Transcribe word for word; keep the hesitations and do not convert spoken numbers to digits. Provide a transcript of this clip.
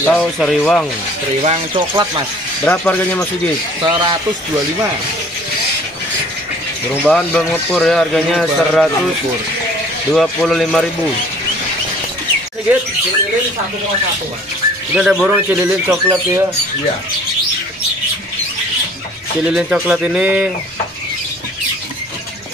Atau seriwang. Seriwang coklat, Mas. Berapa harganya, Mas Sigit? seratus dua puluh lima. Burung bahan belum ngepur ya, harganya seratus dua puluh lima ribu. Sigit, Cililin satu koma satu, Mas. Ini ada burung cililin coklat ya. Iya. Cililin coklat ini.